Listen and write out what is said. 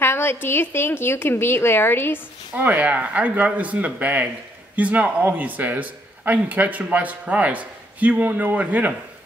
Hamlet, do you think you can beat Laertes? Oh yeah, I got this in the bag. He's not all he says. I can catch him by surprise. He won't know what hit him.